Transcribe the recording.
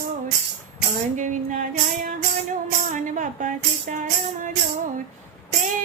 અંજનીના જાયા હનુમાન બાપા સીતારામ જો.